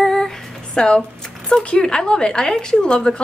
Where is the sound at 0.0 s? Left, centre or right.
Centre.